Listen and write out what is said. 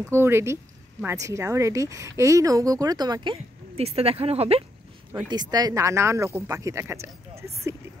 নৌকোও ready, মাঝিরাও ready. এই নৌকো করে তোমাকে তিস্তা দেখানো হবে এবং তিস্তায় নানান রকম পাখি দেখা যায়।